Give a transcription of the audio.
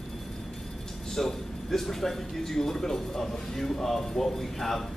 So this perspective gives you a little bit of a view of what we have.